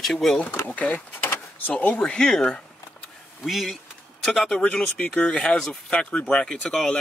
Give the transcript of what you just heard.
It will, okay? So over here, we took out the original speaker. It has a factory bracket, took all